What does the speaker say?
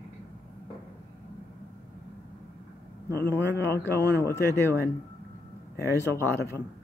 Don't know where they're all going or what they're doing. There's a lot of them.